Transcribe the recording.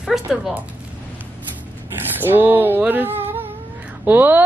First of all. Oh, what is? Oh!